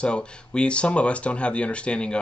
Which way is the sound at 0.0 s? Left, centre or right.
Left.